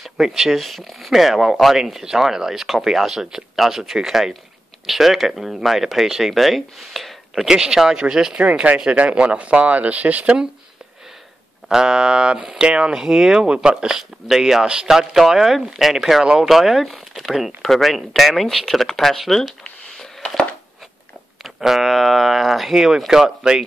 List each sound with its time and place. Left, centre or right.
0.0 s speech: centre
1.0 s speech: centre
7.3 s speech: right
8.4 s speech: right
11.7 s speech: right
13.0 s speech: centre
14.9 s speech: centre
21.4 s speech: centre